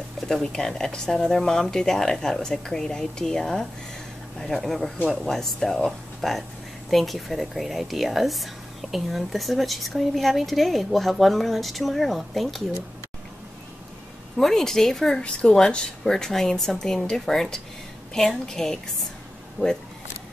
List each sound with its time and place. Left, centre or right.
0.3 s speech: centre
14.4 s speech: centre
19.6 s speech: left